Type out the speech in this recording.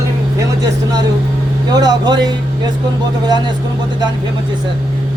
Famous చేస్తున్నారు. ఎవడో అఘోరి వేసుకొని పోతే, దాన్ని వేసుకొని పోతే దాన్ని ఫేమస్ చేశారు.